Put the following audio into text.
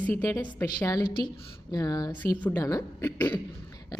സീത്തയുടെ speciality see ഫുഡാണ്.